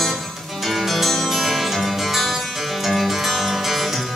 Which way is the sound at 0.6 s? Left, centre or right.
Centre.